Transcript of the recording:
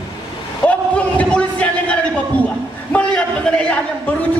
Oknum kepolisian yang ada di Papua melihat penganiayaan yang berujung.